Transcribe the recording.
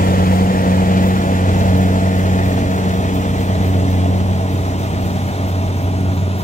(no speech)